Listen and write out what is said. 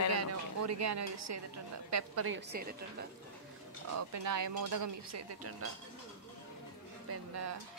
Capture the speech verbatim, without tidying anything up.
Oregano use ചെയ്തിട്ടുണ്ട്, pepper use ചെയ്തിട്ടുണ്ട്, പിന്നെ അയമോദകം യൂസ് ചെയ്തിട്ടുണ്ട്, പിന്നെ.